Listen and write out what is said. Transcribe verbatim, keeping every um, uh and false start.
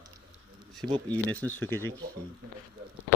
Sibop iğnesini sökecek.